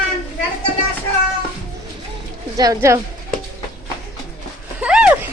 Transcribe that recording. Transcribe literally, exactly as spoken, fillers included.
যাও যাও।